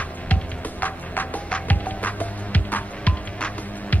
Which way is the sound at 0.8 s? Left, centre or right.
Left.